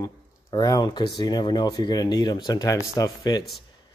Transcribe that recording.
Around, because you never know if you're going to need them. Sometimes stuff fits.